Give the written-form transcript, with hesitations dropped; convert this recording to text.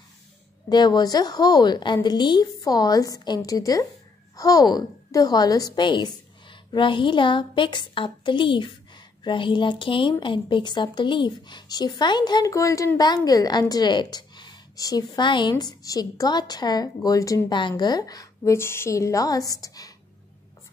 There was a hole and the leaf falls into the hole, the hollow space. Rahila picks up the leaf. Rahila came and picks up the leaf. She finds her golden bangle under it. She finds she got her golden bangle which she lost.